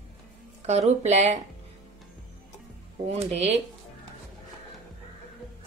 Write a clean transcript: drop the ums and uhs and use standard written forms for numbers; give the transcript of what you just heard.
கருவேப்பிலை, பூண்டு.